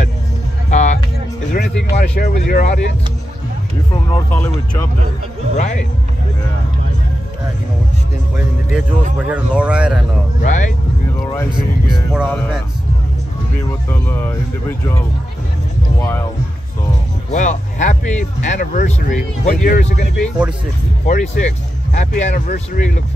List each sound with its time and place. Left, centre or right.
0.7 s music: left
1.9 s speech: left
3.9 s speech: centre
5.6 s speech: left
9.3 s speech: centre
10.4 s speech: left
12.1 s speech: centre
13.8 s speech: centre
16.0 s a sound: centre
17.3 s speech: left
20.2 s speech: centre
21.0 s speech: left